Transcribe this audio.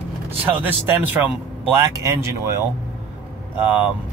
So this stems from black engine oil.